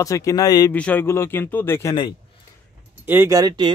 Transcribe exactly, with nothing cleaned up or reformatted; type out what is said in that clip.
আছে কিনা এই বিষয়গুলো কিন্তু দেখে নেই। এই গাড়িটির।